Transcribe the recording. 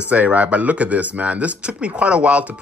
Say, right? But look at this, man. This took me quite a while to